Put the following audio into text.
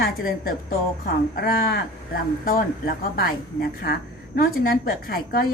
การเจริญเติบโตของรากลำต้นแล้วก็ใบนะคะ นอกจากนั้นเปลือกไข่ก็